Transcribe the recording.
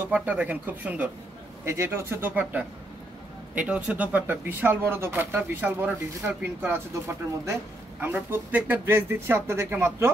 দোপাট্টা দেখেন খুব সুন্দর। এই যে এটা হচ্ছে দোপাট্টা, এটা হচ্ছে দোপাট্টা, বিশাল বড় দোপাট্টা, বিশাল বড় ডিজিটাল প্রিন্ট করা আছে দোপাট্টার মধ্যে। আমরা প্রত্যেকটা ড্রেস দিচ্ছি আপনাদেরকে মাত্র।